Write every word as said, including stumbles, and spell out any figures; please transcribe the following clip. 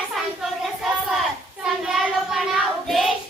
सांगतो तसं कर. चांगल्या लोकांना उपदेश.